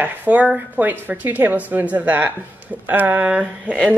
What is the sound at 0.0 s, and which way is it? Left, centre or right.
Speech, right.